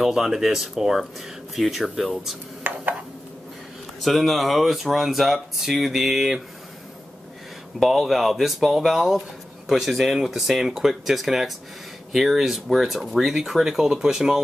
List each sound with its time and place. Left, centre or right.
0.0 s speech: centre
2.6 s a sound: right
4.0 s speech: centre
7.8 s speech: centre